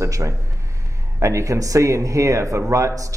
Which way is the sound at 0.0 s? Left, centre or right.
Right.